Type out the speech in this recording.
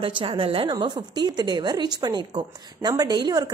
சேனல்ல நம்ம 50th டேவை ரீச் பண்ணியிருக்கோம். நம்ம டெய்லி ஒரு